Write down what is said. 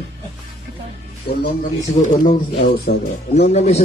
Unom kami siguro, unom, oh, sorry. Unom kami sa.